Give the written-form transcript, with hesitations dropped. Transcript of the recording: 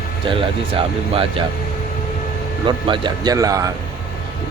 ชานชาลาที่3ที่มาจาก รถมาจากยะลา